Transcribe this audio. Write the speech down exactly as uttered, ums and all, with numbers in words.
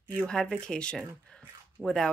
You had vacation without.